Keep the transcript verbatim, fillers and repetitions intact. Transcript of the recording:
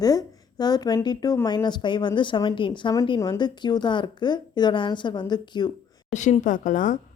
அதாவது twenty two minus five வந்து seventeen. Seventeen வந்து க்யூ தான் இருக்குது. இதோட ஆன்சர் வந்து க்யூ. கொஷின் பார்க்கலாம்.